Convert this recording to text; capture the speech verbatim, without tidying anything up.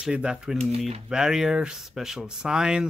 That will need barriers, special signs.